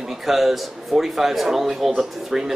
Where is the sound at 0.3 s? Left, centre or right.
Centre.